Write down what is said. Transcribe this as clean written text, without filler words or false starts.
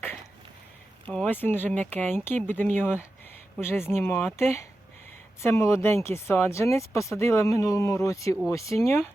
Ось він вже м'якенький, будемо його вже знімати. Це молоденький саджанець, посадила в минулому році осінню.